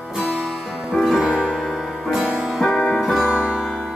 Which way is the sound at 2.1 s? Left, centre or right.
Centre.